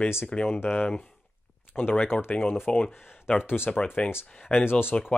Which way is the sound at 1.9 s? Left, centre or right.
Left.